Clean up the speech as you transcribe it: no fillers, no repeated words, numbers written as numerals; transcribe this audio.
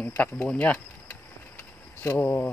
Takbo niya. So